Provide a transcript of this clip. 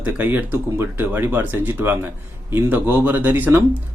கையெடுத்து கும்பிட்டு வழிபாடு செஞ்சுட்டு வாங்க. இந்த கோபுர தரிசனம்.